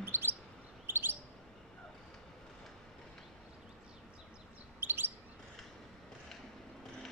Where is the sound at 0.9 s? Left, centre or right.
Right.